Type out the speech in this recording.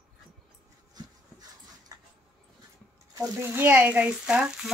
और भी ये आएगा इसका।